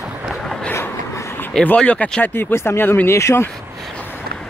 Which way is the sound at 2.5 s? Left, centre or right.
Left.